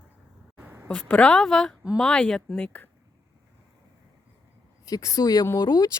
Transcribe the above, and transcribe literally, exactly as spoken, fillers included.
Вправа маятник. Фіксуємо ручки.